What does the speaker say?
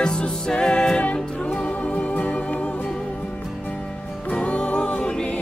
Su centro.